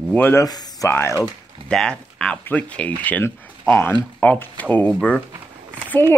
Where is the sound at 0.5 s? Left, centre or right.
Left.